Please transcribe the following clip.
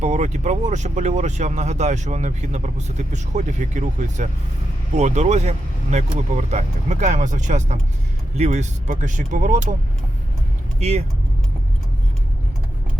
Повороті праворуч або ліворуч, я вам нагадаю, що вам необхідно пропустити пішоходів, які рухаються по дорозі, на яку ви повертаєте. Вмикаємо завчасно лівий показчик повороту і